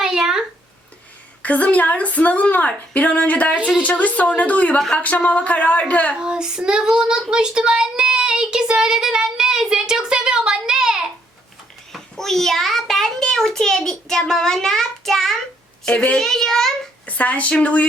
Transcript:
Ya. Kızım yarın sınavın var. Bir an önce dersini çalış, sonra da uyu. Bak akşam hava karardı. Aa, sınavı unutmuştum anne. İyi ki söyledin anne. Seni çok seviyorum anne. Uya ben de uçuya gideceğim ama ne yapacağım? Evet. Gidiyorum. Sen şimdi uyu.